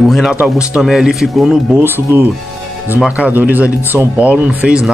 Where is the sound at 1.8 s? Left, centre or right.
Right.